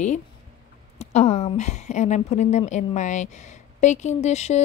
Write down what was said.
And I'm putting them in my baking dishes.